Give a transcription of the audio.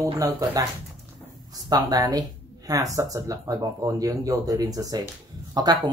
ូននៅក្រដាសស្តង់ដារនេះ50សន្លឹកឲ្យបងប្អូនយើងយកទៅរៀនសរសេរឱកាស។